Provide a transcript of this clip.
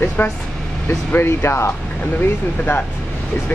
This bus is really dark, and the reason for that is